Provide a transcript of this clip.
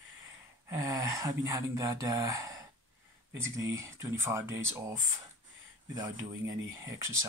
I've been having that basically 25 days off without doing any exercise.